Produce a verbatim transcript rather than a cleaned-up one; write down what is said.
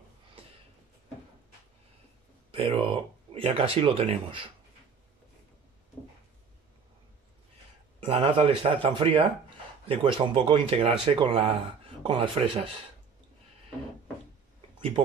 Pero ya casi lo tenemos. La nata, al estar tan fría, le cuesta un poco integrarse con la, con las fresas. Y poco.